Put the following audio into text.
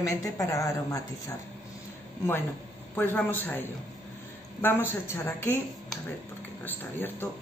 Para aromatizar. Bueno, pues vamos a ello. Vamos a echar aquí, a ver porque no está abierto.